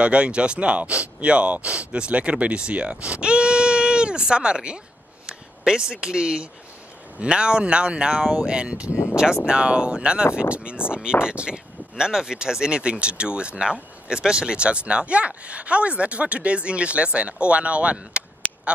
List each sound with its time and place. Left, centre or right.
0.0 s speech: right